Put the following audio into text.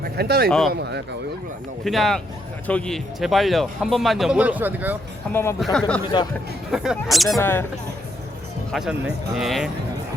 간단한 인터뷰 한번 안 할까요? 얼굴 안 나오고. 그냥 저기 제발요. 한 번만요. 한 번만 해주시면 안 될까요? 한 번만 부탁드립니다. 안 되나요? 가셨네. 예.